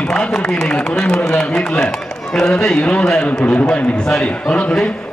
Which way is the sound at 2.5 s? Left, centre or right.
Left.